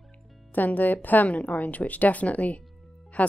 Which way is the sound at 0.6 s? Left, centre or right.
Left.